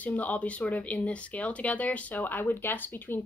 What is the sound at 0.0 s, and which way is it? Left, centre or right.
Speech, left.